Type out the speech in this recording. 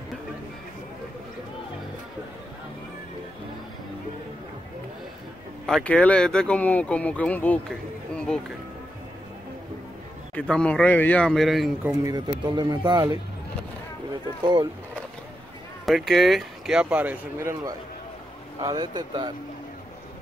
Aquel, este es como que un buque, un buque. Aquí estamos ready ya, miren, con mi detector de metales. Mi detector. A ver qué aparece, mírenlo ahí. A detectar.